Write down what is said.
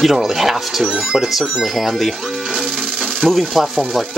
You don't really have to, but it's certainly handy. Moving platforms like